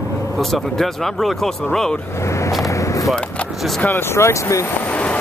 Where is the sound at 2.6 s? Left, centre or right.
Left.